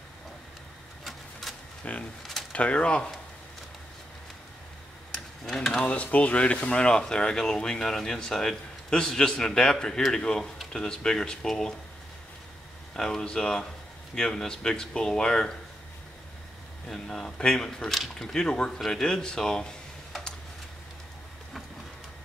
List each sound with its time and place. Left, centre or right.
1.8 s speech: left
5.1 s a sound: centre
5.9 s speech: left; by 11.7 s centre
12.9 s speech: centre
16.9 s speech: centre
18.3 s speech: centre